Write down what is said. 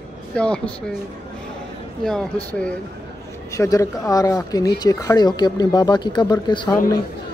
या हुसैन, या हुसैन। शजर आरा के नीचे खड़े होकर अपने बाबा की कब्र के सामने।